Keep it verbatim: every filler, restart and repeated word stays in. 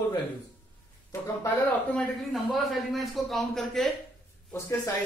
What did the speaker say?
Values. तो compiler automatically number of elements को count करके उसके साइज।